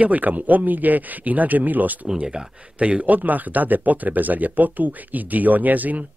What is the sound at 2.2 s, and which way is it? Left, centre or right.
Speech, right.